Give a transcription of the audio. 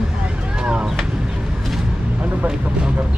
Oh. Ano ba itong lugar?